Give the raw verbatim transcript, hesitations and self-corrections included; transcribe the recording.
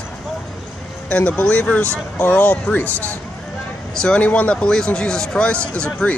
And the believers are all priests. So anyone that believes in Jesus Christ is a priest.